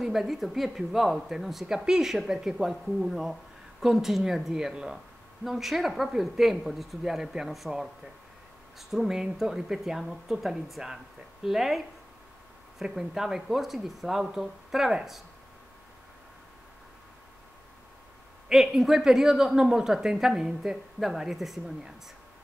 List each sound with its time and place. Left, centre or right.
0.0 s speech: centre
18.5 s speech: centre